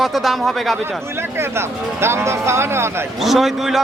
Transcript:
কত দাম হবে গাভীটার? 2 লাখ টাকা দাম, দাম দর চাওয়া নেওয়া নাই। সই 2 লক্ষ।